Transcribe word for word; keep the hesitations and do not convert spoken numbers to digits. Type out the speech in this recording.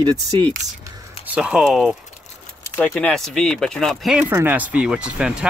Heated seats. So it's like an S V, but you're not paying for an S V, which is fantastic.